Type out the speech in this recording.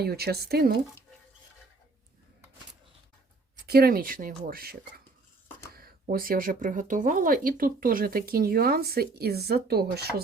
Частину в керамічний горщик. Ось я вже приготувала. І тут теж такі нюанси із-за того, що